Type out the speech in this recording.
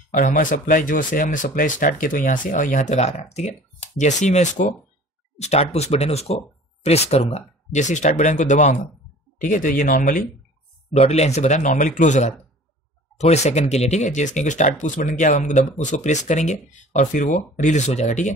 और हमारा सप्लाई जो से हमने सप्लाई स्टार्ट किया तो यहाँ से और यहाँ तक आ रहा है, ठीक है। जैसे ही मैं इसको start push button उसको प्रेस करूँगा, जैसे स्टार्ट बटन को दबाऊंगा, ठीक है, तो ये normally dotted line से बता नॉर्मली क्लोज होगा थोड़े सेकंड के लिए, ठीक है। जैसे क्योंकि start push button क्या हम उसको प्रेस करेंगे और फिर वो रिलीज हो जाएगा, ठीक है।